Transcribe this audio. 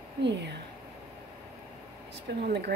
Yeah. He's been on the ground.